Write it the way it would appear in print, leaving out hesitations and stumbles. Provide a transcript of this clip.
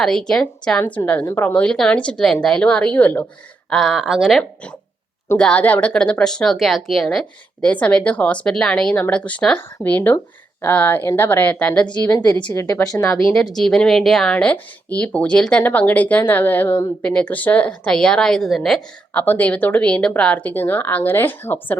അറിയിക്കാൻ ചാൻസ് ഉണ്ട്. അതൊന്നും പ്രൊമോയിൽ കാണിച്ചിട്ടില്ല, എന്തായാലും അറിയുമല്ലോ. അങ്ങനെ ഗാഥ അവിടെ കിടന്ന് പ്രശ്നമൊക്കെ ആക്കിയാണ്. ഇതേ സമയത്ത് ഹോസ്പിറ്റലാണെങ്കിൽ നമ്മുടെ കൃഷ്ണ വീണ്ടും എന്താ പറയുക, തന്റെ ജീവൻ തിരിച്ചു കിട്ടി. പക്ഷെ നവീന്റെ ജീവന് വേണ്ടിയാണ് ഈ പൂജയിൽ തന്നെ പങ്കെടുക്കാൻ പിന്നെ കൃഷ്ണ തയ്യാറായത് തന്നെ. അപ്പം ദൈവത്തോട് വീണ്ടും പ്രാർത്ഥിക്കുന്നു. അങ്ങനെ.